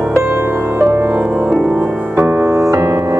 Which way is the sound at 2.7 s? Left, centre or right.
Right.